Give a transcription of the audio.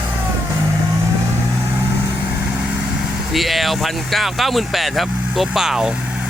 TL 1,900 98,000ครับ ตัวเปล่า